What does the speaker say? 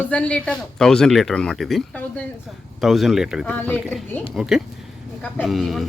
1000 litre. 1000 litre అనమాట ఇది. 1000. 1000 litre ఇది. లీటర్ ఇది. ఓకే. ఇంకా పెద్ద.